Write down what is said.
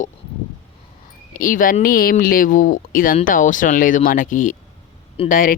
ఇవన్నీ ఏం లేవు, ఇదంతా అవసరం లేదు మనకి. డైరెక్ట్.